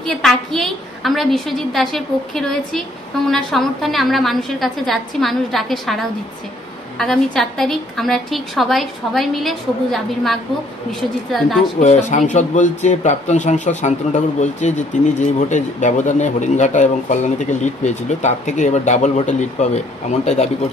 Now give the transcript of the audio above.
তাকিয়েই আমরা বিশ্বজিৎ দাসের পক্ষে রয়েছি এবং ওনার সমর্থনে আমরা মানুষের কাছে যাচ্ছি, মানুষ ডাকে সাড়াও দিচ্ছে। আগামী 4 তারিখ আমরা ঠিক সবাই সবাই মিলে সবুজ আবির মাখবো বিশ্বজিৎ দাস। সাংসদ বলছে, প্রাক্তন সাংসদ শান্তনু ঠাকুর বলছে যে তিনি যে ভোটে ব্যবধানে হরিণঘাটা এবং কল্যাণী থেকে লিড পেয়েছিল তার থেকে এবার ডাবল ভোটে লিড পাবে, এমনটাই দাবি করছে।